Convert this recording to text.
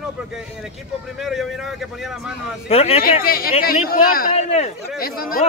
No, porque en el equipo primero yo miraba que ponía las manos así. Pero es que no importa, Elmer. Eso no.